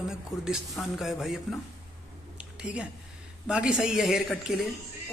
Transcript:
Kurdistan का है भाई अपना, ठीक है। बाकी सही है हेयर कट के लिए।